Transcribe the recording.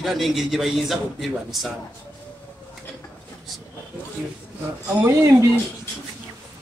N'engeri gye bayinza okubirwanisaamu. Omuyimbi.